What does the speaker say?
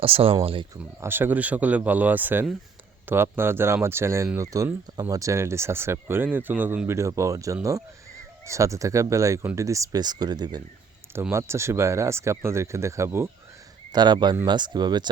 আসসালামু আলাইকুম। আশা করি সকলে ভালো আছেন। তো আপনারা যারা আমার চ্যানেল নতুন, আমার চ্যানেলটি সাবস্ক্রাইব করে নতুন নতুন ভিডিও পাওয়ার জন্য সাথে থাকা বেল আইকনটি স্পেস করে দিবেন। তো মাছ চাষি ভাইয়েরা, আজকে আপনাদেরকে দেখাবো তারা বাইম মাছ কীভাবে।